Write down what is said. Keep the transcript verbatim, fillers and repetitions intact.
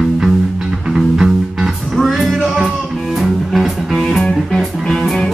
Freedom.